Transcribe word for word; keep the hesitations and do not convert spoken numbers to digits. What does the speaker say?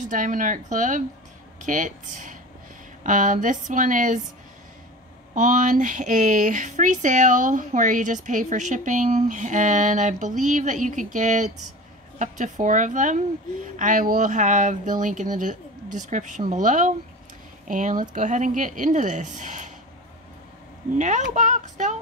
Diamond Art Club kit. Uh, this one is on a free sale where you just pay for shipping, and I believe that you could get up to four of them. I will have the link in the de- description below, and let's go ahead and get into this. No box, don't.